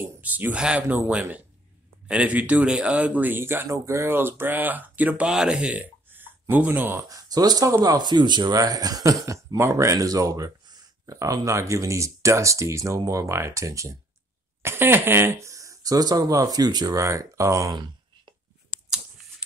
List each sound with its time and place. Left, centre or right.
0.0 s speech: right
7.0 s speech: right
14.6 s speech: right
17.7 s a sound: right